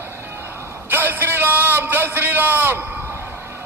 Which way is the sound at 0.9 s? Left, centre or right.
Right.